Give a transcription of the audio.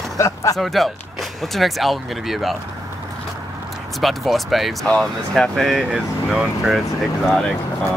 So Adele, what's your next album going to be about? It's about divorce, babes. This cafe is known for its exotic